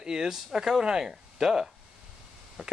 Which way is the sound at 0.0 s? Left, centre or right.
Centre.